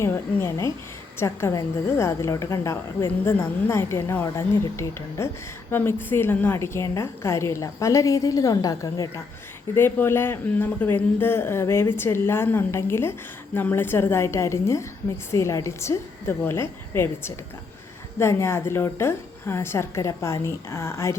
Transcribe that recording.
ഇങ്ങനെ ചക്ക വെന്തത് അതിലോട്ട് കണ്ടോ, വെന്ത് നന്നായിട്ട് തന്നെ ഉടഞ്ഞ് കിട്ടിയിട്ടുണ്ട്. അപ്പോൾ മിക്സിയിലൊന്നും അടിക്കേണ്ട കാര്യമില്ല. പല രീതിയിൽ ഇതുണ്ടാക്കാം കേട്ടോ. ഇതേപോലെ നമുക്ക് വേവിച്ചില്ല എന്നുണ്ടെങ്കിൽ നമ്മൾ ചെറുതായിട്ട് അരിഞ്ഞ് മിക്സിയിലടിച്ച് ഇതുപോലെ വേവിച്ചെടുക്കാം. ഇതാ ഞാൻ അതിലോട്ട് ശർക്കര പാനി.